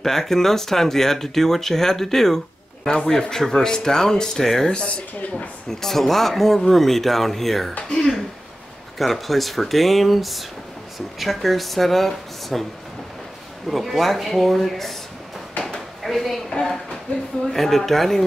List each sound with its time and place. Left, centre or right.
0.0 s speech: centre
4.7 s speech: left
5.7 s speech: centre
13.7 s speech: centre
16.0 s a sound: centre
17.5 s speech: centre